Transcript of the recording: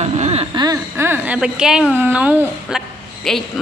ไปแกล้งน้องรักไอ้